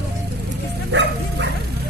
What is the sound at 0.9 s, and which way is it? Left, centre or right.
Bow-wow, right.